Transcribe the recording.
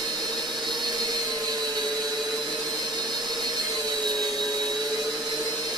(no speech)